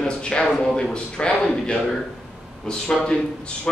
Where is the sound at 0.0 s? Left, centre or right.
Centre.